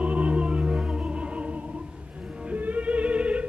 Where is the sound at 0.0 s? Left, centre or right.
Right.